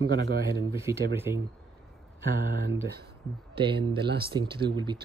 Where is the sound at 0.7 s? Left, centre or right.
Centre.